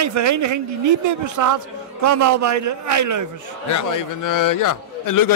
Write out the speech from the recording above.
Vereniging die niet meer bestaat, kwam al bij de Eileuvers. Ja. Even, ja. En leuk.